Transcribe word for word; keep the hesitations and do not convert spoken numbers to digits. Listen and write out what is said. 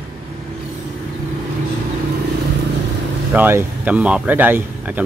Rồi cầm một lấy đây, à, cầm.